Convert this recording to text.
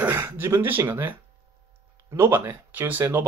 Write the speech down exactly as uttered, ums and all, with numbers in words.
自分自身がね、ノバね、旧姓ノバ。